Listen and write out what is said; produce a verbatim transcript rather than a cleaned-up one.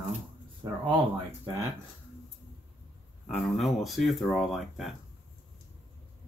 If they're all like that. I don't know. We'll see if they're all like that.